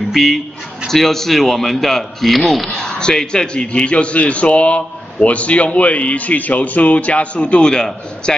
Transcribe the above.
B，这就是我们的题目。所以这几题就是说，我是用位移去求出加速度的，在。